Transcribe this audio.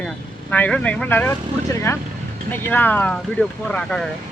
நான் இவ்வளோ நிறைய குடிச்சிருக்கேன். இன்றைக்கி தான் வீடியோ போடுறேன் அக்காக்காக.